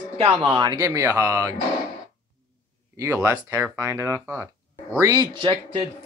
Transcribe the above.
Come on, give me a hug. You're less terrifying than I thought. Rejected.